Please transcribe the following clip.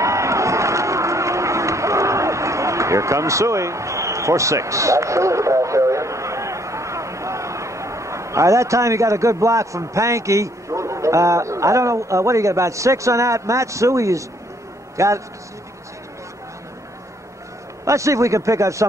Here comes Suhey for 6. All right, that time he got a good block from Pankey. I don't know, what do you got, about 6 on that? Matt Suhey's got. Let's see if we can pick up some.